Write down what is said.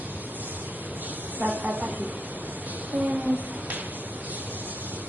Selamat pagi.